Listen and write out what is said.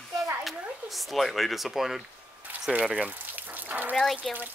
Slightly disappointed. Say that again. I'm really good with.